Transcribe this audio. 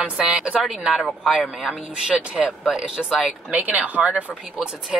I'm saying? It's already not a requirement. I mean, you should tip, but it's just like making it harder for people to tip.